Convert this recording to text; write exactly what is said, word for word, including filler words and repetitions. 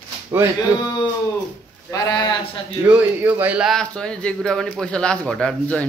ओए त्यो यो पारा साथीहरू। यो यो भाइ लास्ट होइन, जे कुरा पनि पैसा लास्ट घटाइदिन्छ होइन।